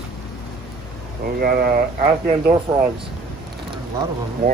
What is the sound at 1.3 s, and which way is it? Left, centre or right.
Speech, right.